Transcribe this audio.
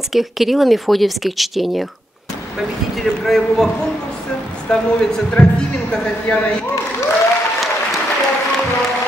Кирилло-Мефодиевских чтениях. Победителем краевого конкурса становится Трофименко Татьяна Игоревна.